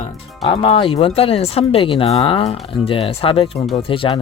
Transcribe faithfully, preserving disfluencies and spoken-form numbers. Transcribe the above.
아마 이번 달에는 삼백이나 이제 사백 정도 되지 않을까.